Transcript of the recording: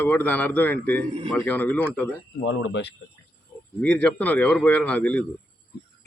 కూడా దాని అర్థం ఏంటి? వాళ్ళకి ఏమైనా విలువ ఉంటుందా? వాళ్ళు కూడా బహిష్కరిస్తారు. మీరు చెప్తున్నారు, ఎవరు పోయారో నాకు తెలియదు.